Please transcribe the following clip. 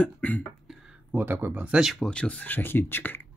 Вот такой бонсайчик получился, шахинчик.